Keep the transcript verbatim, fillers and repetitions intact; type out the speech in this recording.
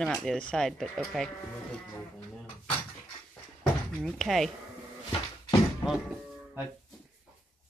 Them out the other side, but okay. I'm gonna take the whole thing down. Okay. Come on. Hey.